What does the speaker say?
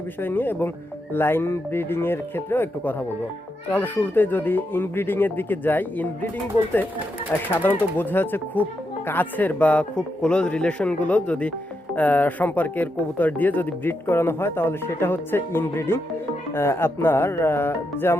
বিষয় নিয়ে এবং লাইন ব্রিডিংয়ের ক্ষেত্রেও একটু কথা বলবো। তো আমরা শুরুতে যদি ইনব্রিডিংয়ের দিকে যাই, ইনব্রিডিং বলতে সাধারণত বোঝা যাচ্ছে খুব কাছের বা খুব ক্লোজ রিলেশনগুলো যদি সম্পর্কের কবুতর দিয়ে যদি ব্রিড করানো হয় তাহলে সেটা হচ্ছে ইনব্রিডিং। আপনার যেমন।